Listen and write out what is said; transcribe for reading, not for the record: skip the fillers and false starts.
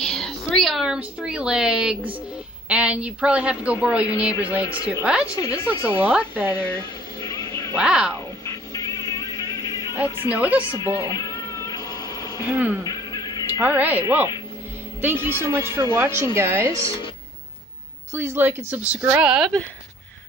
Three arms, three legs, and you probably have to go borrow your neighbor's legs too. Actually, this looks a lot better. Wow. That's noticeable. All right, well, thank you so much for watching, guys. Please like and subscribe.